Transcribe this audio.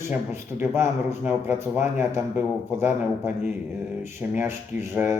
Bo studiowałem różne opracowania, tam było podane u pani Siemiaszki, że